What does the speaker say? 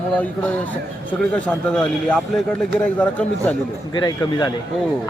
इकडं सगळीकडे शांतता झालेली आहे. आपल्या इकडलं गिराईक जरा कमीच झालेलं आहे. गिराईक कमी झाले. हो.